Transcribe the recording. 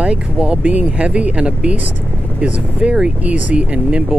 Bike, while being heavy and a beast, is very easy and nimble.